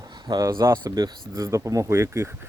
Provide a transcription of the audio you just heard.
Засобів, з допомогою яких